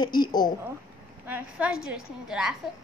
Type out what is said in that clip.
I O. ما ينفعش دول اتنين دول، عارفة؟